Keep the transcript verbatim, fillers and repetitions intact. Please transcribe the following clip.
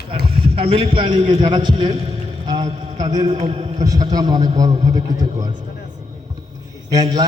Family প্ল্যানিংয়ে যারা ছিলেন আহ, তাদের অ- সাথে আমরা অনেক বড়োভাবে কৃতজ্ঞ আর কি। And.